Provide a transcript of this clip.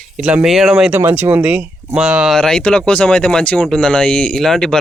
ఇట్లా మేయడం అయితే మంచిగా ఉంది. మా రైతుల కోసం అయితే మంచిగా ఉంటుంది అన్న ఇలాంటి.